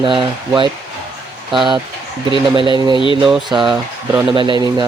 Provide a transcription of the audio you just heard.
Na white at green na may lining na yellow sa brown na may lining na.